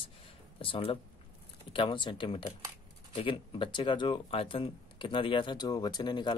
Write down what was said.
40.51 centimetre. लेकिन बच्चे का जो आयतन कितना दिया था, जो बच्चे ने निकाला।